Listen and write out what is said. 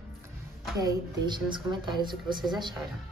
E aí, deixa nos comentários o que vocês acharam.